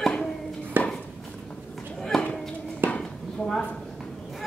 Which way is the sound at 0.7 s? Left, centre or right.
Right.